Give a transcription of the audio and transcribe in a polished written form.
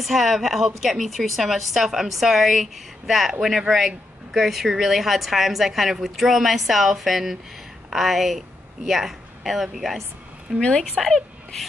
Have helped get me through so much stuff. I'm sorry that whenever I go through really hard times, I kind of withdraw myself, and I love you guys. I'm really excited.